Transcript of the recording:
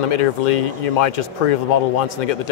Them iteratively, you might just prove the model once and then get the